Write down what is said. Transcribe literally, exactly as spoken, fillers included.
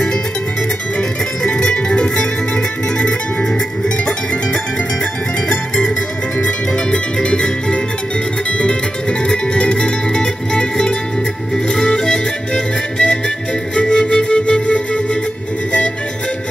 (no speech)